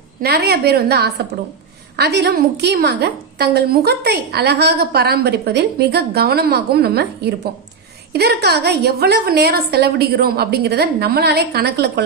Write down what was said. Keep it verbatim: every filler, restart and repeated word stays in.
நிறைய பேர் வந்து ஆசைப்படுவோம். அதிலும் முக்கியமாக தங்கள் முகத்தை அழகாக பராமரிப்பதில் மிக கவனமாகவும் நம்ம இருப்போம். இதற்காக எவ்வளவு நேரம் செலவிடுகிறோம் அப்படிங்கிறத நம்மளாலே கணக்குல கொள்ள.